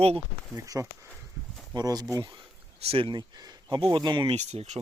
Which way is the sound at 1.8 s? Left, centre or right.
Right.